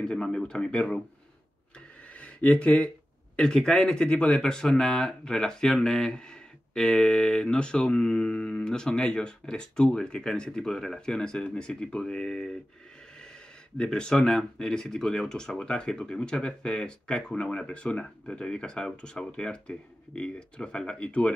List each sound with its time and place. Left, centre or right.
0.0 s speech: centre
2.1 s speech: left
13.7 s speech: centre